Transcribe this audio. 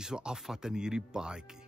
So afvat in hierdie paadjie.